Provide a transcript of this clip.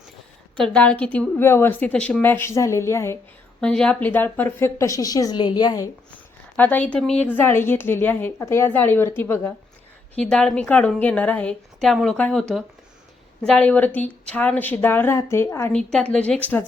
तर डाळ किती व्यवस्थित अशी मॅश झालेली आहे, म्हणजे आपली डाळ परफेक्ट अशी शिजलेली आहे. आता इथं मी एक जाळी घेतलेली आहे. आता या जाळीवरती बघा ही डाळ मी काढून घेणार आहे. त्यामुळं काय होतं, जाळीवरती छान अशी डाळ राहते आणि त्यातलं जे एक्स्ट्राचं